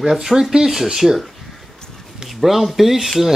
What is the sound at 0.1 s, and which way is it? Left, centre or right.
Speech, centre.